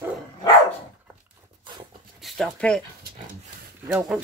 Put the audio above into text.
Stop it. You don't want